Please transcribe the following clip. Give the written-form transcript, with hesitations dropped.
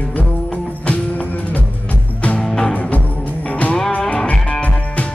Roll, good Lord, let it roll.